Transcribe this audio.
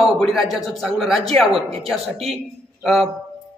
बळीराजाचं चांगलं राज्य यावं याच्यासाठी.